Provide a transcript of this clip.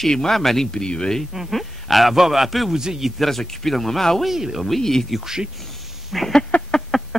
Chez moi, ma ligne privée. Elle peut vous dire, il est très occupé dans le moment. Ah oui, il est couché.